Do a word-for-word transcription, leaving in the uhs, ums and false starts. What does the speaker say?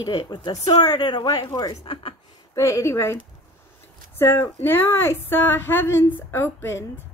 It with a sword and a white horse. But anyway, so now I saw heavens opened.